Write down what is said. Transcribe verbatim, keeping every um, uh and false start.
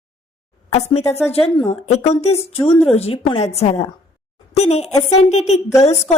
अस्मिताचा जन्म एकोणतीस जून रोजी पुण्यात झाला. तिने S N D T girls.